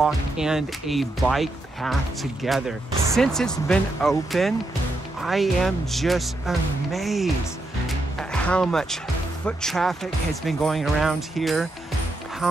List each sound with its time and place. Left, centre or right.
0.0 s speech: centre